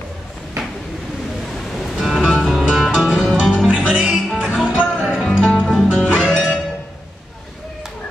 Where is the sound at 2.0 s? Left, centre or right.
Centre.